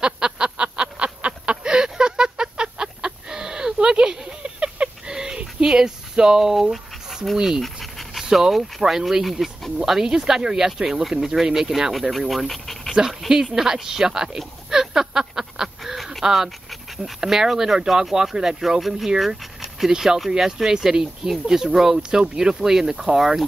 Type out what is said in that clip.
Look at he is so sweet, so friendly. He just got here yesterday and look at him, he's already making out with everyone. So he's not shy. Marilyn, our dog walker that drove him here to the shelter yesterday, said he just rode so beautifully in the car. He